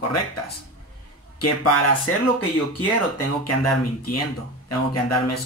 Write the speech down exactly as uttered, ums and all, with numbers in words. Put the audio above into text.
Correctas. Que para hacer lo que yo quiero tengo que andar mintiendo, tengo que andarme.